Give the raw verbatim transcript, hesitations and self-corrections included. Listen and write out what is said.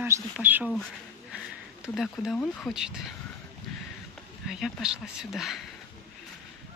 Каждый пошел туда, куда он хочет, а я пошла сюда.